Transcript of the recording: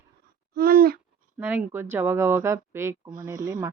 ನನಗೆ ಗೊಜ್ಜು ಅವಾಗವಾಗ ಬೇಕು ಮನೆಯಲ್ಲಿ.